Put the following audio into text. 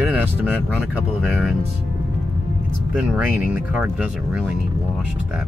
Get an estimate, run a couple of errands. It's been raining. The car doesn't really need washed that